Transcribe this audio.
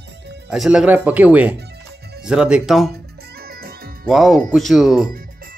ऐसे लग रहा है पके हुए हैं। ज़रा देखता हूँ। वाह, कुछ।